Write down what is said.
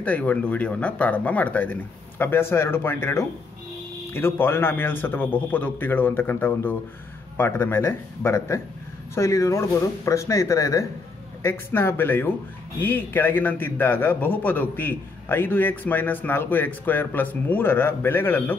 ಈ ಒಂದು ವಿಡಿಯೋವನ್ನು ಪ್ರಾರಂಭ ಮಾಡ್ತಾ ಇದ್ದೀನಿ. ಅಭ್ಯಾಸ 2.2, ಇದು ಪಾಲಿನಾಮಿಯಲ್ಸ್ ಅಥವಾ ಬಹುಪದೋಕ್ತಿಗಳು ಅಂತಕ್ಕಂಥ ಒಂದು ಪಾಠದ ಮೇಲೆ ಬರುತ್ತೆ. ಸೊ ಇಲ್ಲಿ ನೀವು ನೋಡ್ಬೋದು, ಪ್ರಶ್ನೆ ಈ ಥರ ಇದೆ. ಎಕ್ಸ್ನ ಬೆಲೆಯು ಈ ಕೆಳಗಿನಂತಿದ್ದಾಗ ಬಹುಪದೋಕ್ತಿ 5x - 4x² + 3ರ ಬೆಲೆಗಳನ್ನು